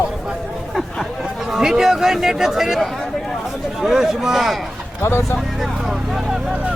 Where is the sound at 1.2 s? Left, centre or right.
Centre.